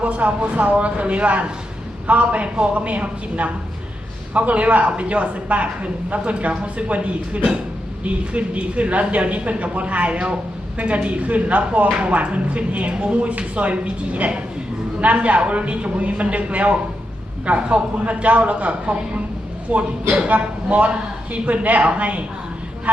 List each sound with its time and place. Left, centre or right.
0.0 s speech: right